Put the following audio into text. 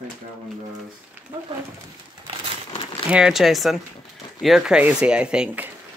think that one does. Okay. Here, Jason. You're crazy, I think.